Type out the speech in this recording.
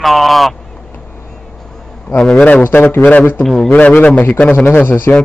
No. Ah, me hubiera gustado que hubiera habido mexicanos en esa sesión.